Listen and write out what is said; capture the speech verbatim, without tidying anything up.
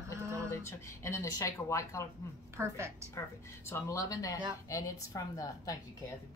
With the color they chose. And then the shaker white color. Mm, Perfect. Perfect. So I'm loving that. Yep. And it's from the, thank you, Kathy.